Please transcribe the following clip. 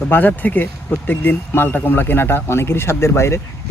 তো বাজার থেকে প্রত্যেক দিন মালটা কমলা কেনাটা অনেকেরই সাধ্যের বাইরে।